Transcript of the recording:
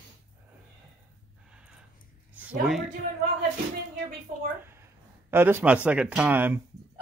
Sweet. Yeah, we're doing well. Have you been here before? This is my second time.